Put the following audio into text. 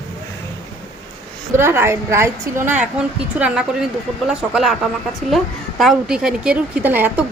বন্ধুরা রাইস ছিল না, এখন কিছু রান্না করিনি দুপুরবেলা, সকালে আটা মাখা ছিল, তাও রুটি খাইনি, কেরুর খিদে না, এত।